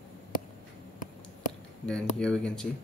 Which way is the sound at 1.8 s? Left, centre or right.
Centre.